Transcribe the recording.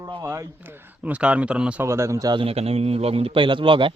नमस्कार मित्रांनो, स्वागत आहे तुमच्या अजून एका नवीन ब्लॉग, म्हणजे पहिलाच ब्लॉग आहे.